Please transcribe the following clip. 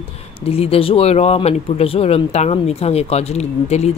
ꯗꯤꯜꯂꯤꯗꯁꯨ ꯑꯣꯏꯔꯣ, ꯃꯅꯤꯄꯨꯔꯗꯁꯨ ꯑꯣꯏꯔꯣ, ꯑꯗꯨꯝ ꯇꯥꯡꯉꯝꯅꯤ ꯈꯪꯉꯦꯀꯣ꯫ ꯗꯦꯜꯂꯤꯗ꯫